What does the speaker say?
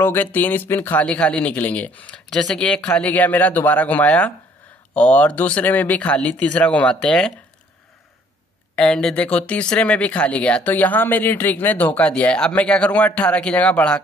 लोगों के 3 स्पिन खाली खाली निकलेंगे। जैसे कि एक खाली गया मेरा, दोबारा घुमाया और दूसरे में भी खाली, तीसरा घुमाते हैं एंड देखो तीसरे में भी खाली गया। तो यहाँ मेरी ट्रिक ने धोखा दिया है। अब मैं क्या करूँगा, 18 की जगह बढ़ा।